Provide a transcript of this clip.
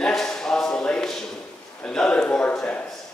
Next oscillation, another vortex.